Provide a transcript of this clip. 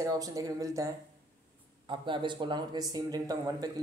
Option देखने को मिलता है। आपको यहाँ पे स्क्रॉल डाउन करके सिम रिंगटोन 1 पे।